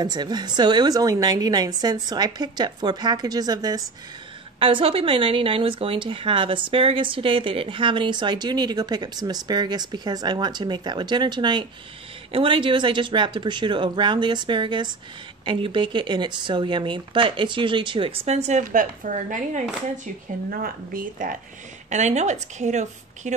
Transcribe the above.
So it was only 99 cents. So I picked up 4 packages of this. I was hoping my 99 was going to have asparagus today. They didn't have any, so I do need to go pick up some asparagus because I want to make that with dinner tonight. And what I do is I just wrap the prosciutto around the asparagus and you bake it, and it's so yummy. But it's usually too expensive, but for 99 cents, you cannot beat that. And I know it's keto